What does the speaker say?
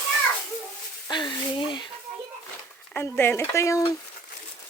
Ay. And then, ito yung